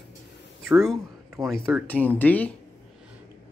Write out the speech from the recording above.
Through 2013D.